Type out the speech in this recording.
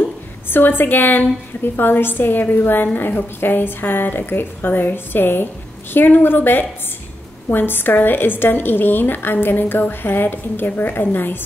So once again, happy Father's Day, everyone. I hope you guys had a great Father's Day. Here in a little bit, when Scarlett is done eating, I'm gonna go ahead and give her a nice